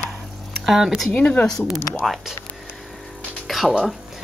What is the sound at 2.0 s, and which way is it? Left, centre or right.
Speech, centre.